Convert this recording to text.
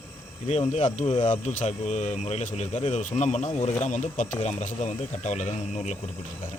இதே வந்து அப்துல் சாஹிப் முறையில் சொல்லியிருக்காரு. இதை சொன்னோம்னா 1 கிராம் வந்து 10 கிராம் ரசத்தை வந்து கட்டவல்லதுன்னு நூலில் குறிப்பிட்டிருக்காரு.